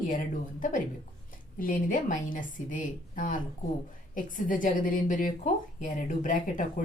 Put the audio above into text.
2 ಅಂತ ಬರಿಬೇಕು. ಇಲ್ಲೇನಿದೆ? ಮೈನಸ್ ಇದೆ. 4. ಎಕ್ಸ್ ಇದ್ದ ಜಾಗದಲ್ಲಿ ಏನು ಬರೀಬೇಕು? 2. ಬ್ರ್ಯಾಕೆಟ್ ಹಾಕೊಳ್ಳಿ.